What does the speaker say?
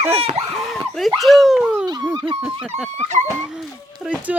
Richu Richu.